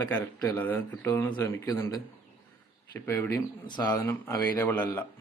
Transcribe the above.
Correct അല്ല, അത് കിട്ടുമെന്ന് ശ്രമിക്കുന്നുണ്ട്. പക്ഷെ ഇപ്പോൾ എവിടെയും സാധനം അവൈലബിൾ അല്ല.